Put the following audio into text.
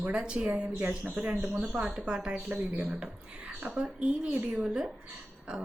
കൂടെ ചെയ്യാൻ ഞാൻ വിചാരിച്ചിട്ടുണ്ട്. അപ്പോൾ 2-3 പാർട്ടായിട്ടുള്ള വീഡിയോ ആണ് കേട്ടോ. അപ്പോൾ ഈ വീഡിയോയിൽ